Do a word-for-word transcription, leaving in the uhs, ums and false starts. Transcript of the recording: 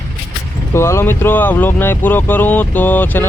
તો હાલો મિત્રો, આ વ્લોગને પૂરો કરું. તો ચેનલ.